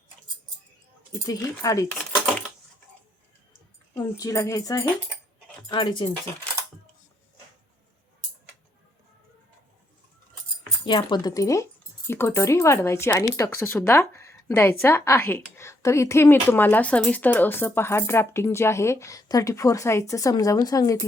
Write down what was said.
इथे ही 2.5 उंचीला घ्यायचं आहे, 2.5 इंच. या पद्धतीने ही कटोरी वाढवायची आणि टक्ससुद्धा द्यायचा आहे. तर इथे मी तुम्हाला सविस्तर असं पहा ड्राफ्टिंग जे आहे 34 साईजचं समजावून सांगितलं.